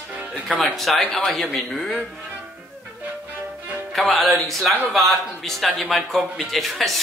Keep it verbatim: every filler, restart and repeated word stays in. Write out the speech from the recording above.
Das kann man zeigen, aber hier Menü. Kann man allerdings lange warten, bis dann jemand kommt mit etwas.